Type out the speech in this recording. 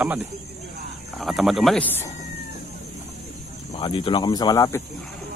Tamad eh. Kakatamad umalis. Baka dito lang kami sa malapit.